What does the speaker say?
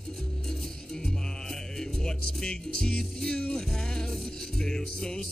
My, what big teeth you have. They're so